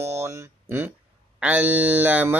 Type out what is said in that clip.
Allama.